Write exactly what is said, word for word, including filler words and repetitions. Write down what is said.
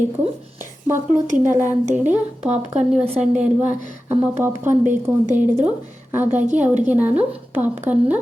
ಬೇಕು. ಮಕ್ಕಳು ತಿನ್ನಲ್ಲ ಅಂತೇಳಿ ಪಾಪ್ಕಾರ್ನ್, ಇವತ್ತು ಸಂಡೇ ಅಲ್ವಾ, ಅಮ್ಮ ಪಾಪ್ಕಾರ್ನ್ ಬೇಕು ಅಂತ ಹೇಳಿದರು. ಹಾಗಾಗಿ ಅವರಿಗೆ ನಾನು ಪಾಪ್ಕಾರ್ನ್ನ.